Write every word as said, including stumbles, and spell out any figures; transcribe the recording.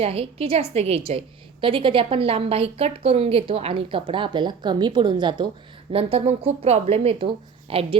आहे की जास्त घ्यायची आहे. कधी कधी आपण लांब बाही कट करून घेतो आणि कपडा आपल्याला कमी पडून जातो, नंतर मग खूप प्रॉब्लेम येतो ॲडजस्ट.